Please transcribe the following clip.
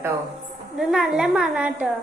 ഇത് നല്ല മണാട്ടോ.